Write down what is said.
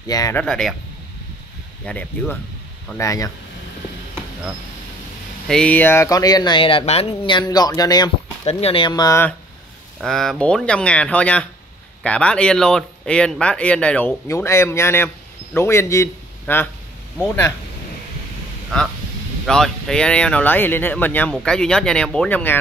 Da rất là đẹp, da đẹp dữ Honda nha. Đó. Thì con yên này Đạt bán nhanh gọn cho anh em, tính cho anh em 400 ngàn thôi nha. Cả bát yên luôn, yên bát yên đầy đủ, nhún êm nha anh em, đúng yên zin ha, mút nè. Đó. Rồi thì anh em nào lấy thì liên hệ mình nha, một cái duy nhất nha anh em, 400 ngàn.